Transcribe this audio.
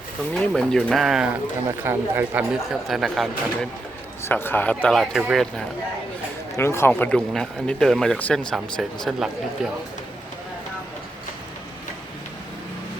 ตรงนี้เหมือนอยู่หน้าธนาคารไทยพาณิชย์ครับธนาคารพาณิชย์สาขาตลาดเทเวศนะฮะ เรื่องคลองพดุงนะ อันนี้เดินมาจากเส้นสามเสนเส้นหลักนิดเดียว